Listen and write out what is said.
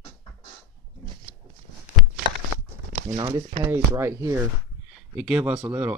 And on this page right here, it gives us a little